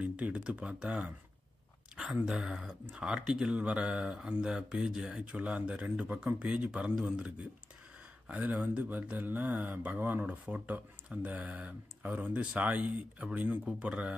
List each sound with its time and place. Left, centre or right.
0.0 s speech: centre
2.2 s speech: centre